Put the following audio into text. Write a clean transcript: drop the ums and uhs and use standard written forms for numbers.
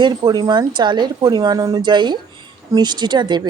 পরিমাণ, চালের পরিমাণ অনুযায়ী মিষ্টিটা দেবে।